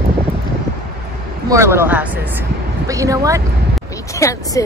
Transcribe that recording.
More little houses. But you know what? We can't say